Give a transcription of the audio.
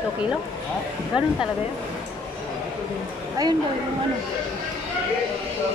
2 kilo? Ganun talaga yun. Ayun daw yung ano.